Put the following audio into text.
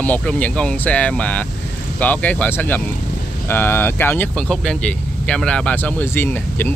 Một trong những con xe mà có cái khoảng sáng gầm cao nhất phân khúc đấy anh chị. Camera 360 zin này, chỉnh.